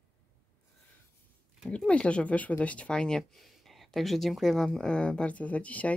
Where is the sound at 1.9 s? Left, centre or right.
Left.